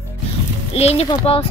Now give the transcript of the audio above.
Лене попался.